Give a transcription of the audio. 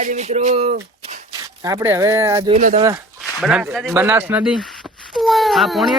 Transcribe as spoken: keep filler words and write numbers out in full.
મિત્રો. આપણે હવે આ જોઈ લો તમે, બનાસ નદી. આ પોણી.